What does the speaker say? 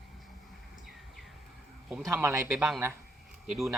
ผมทำอะไรไปบ้างนะ เดี๋ยวดูนะ